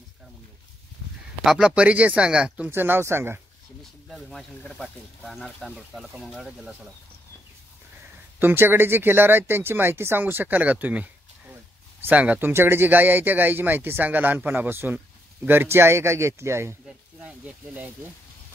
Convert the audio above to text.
नमस्कार मंडळी. आपला परिचय सांगा, तुमचं नाव सांगा. श्रीसिद्ध भीमाशंकर पाटील, राहणार तांदूळ, तालुका मंगळवेढा, जिल्हा सोलापूर. तुमच्याकडे जे खिलार आहेत त्यांची माहिती सांगू शकाल का तुम्ही? होय. सांगा, तुमच्याकडे जी गाय आहे त्या गायीची माहिती सांगा. लहानपणापासून घरची आहे का घेतली आहे? घरची नाही, घेतलेली आहे ते.